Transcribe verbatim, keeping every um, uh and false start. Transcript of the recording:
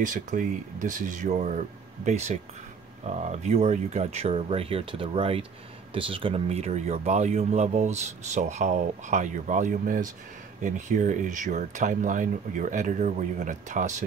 Basically, this is your basic uh, viewer. You got your right here to the right. This is gonna meter your volume levels, so how high your volume is. And here is your timeline, your editor, where you're gonna toss